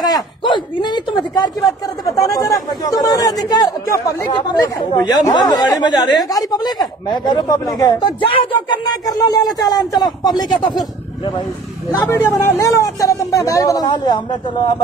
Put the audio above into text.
लगाया कोई नहीं। तुम अधिकार की बात कर रहे थे, बताना जरा तुम्हारा अधिकार क्या? पब्लिक है, पब्लिक है। भैया, हम बंद गाड़ी में जा रहे हैं। गाड़ी पब्लिक है। मैं कह रहा हूँ पब्लिक है। तो जाओ, जो करना है कर लो, ले लो चालान, चलो पब्लिक है तो फिर ला वीडियो बनाओ, ले लो आप, चलो तुम मैं बना लिया हमने, चलो अब।